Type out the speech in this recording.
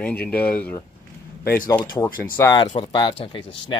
Engine does, or basically all the torque's inside. That's why the 5-ton case is snap.